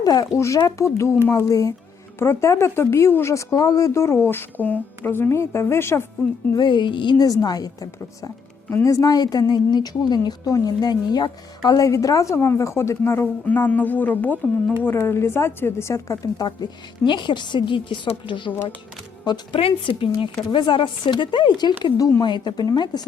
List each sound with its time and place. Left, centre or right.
0.0 s speech: left
0.3 s speech: left
1.3 s a woman's voice: left
2.1 s speech: left
6.6 s speech: left
7.3 s a woman's voice: left
13.5 s speech: left
17.1 s a woman's voice: left
19.3 s a woman's voice: left
19.8 s speech: left
22.6 s a woman's voice: left